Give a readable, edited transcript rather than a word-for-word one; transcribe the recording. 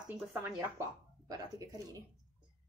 In questa maniera qua, guardate che carini.